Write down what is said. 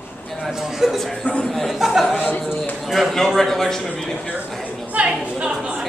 And I don't remember. I literally have no You have no recollection of eating here? I have no clue what it would have.